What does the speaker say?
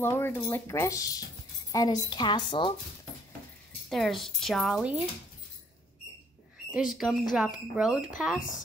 Lord Licorice and his castle. There's Jolly. There's Gumdrop Road Pass.